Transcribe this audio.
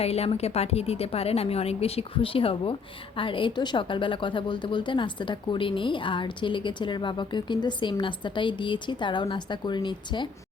চাইলে আমাকে পাঠিয়ে দিতে পারেন, আমি অনেক বেশি খুশি হব। আর এই তো সকালবেলা কথা বলতে বলতে নাস্তাটা করে নিই। আর ছেলেকে ছেলের বাবাকেও কিন্তু সেম নাস্তাটাই দিয়েছি, তারাও নাস্তা করে নিচ্ছে।